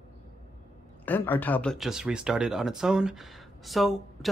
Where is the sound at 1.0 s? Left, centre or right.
Centre.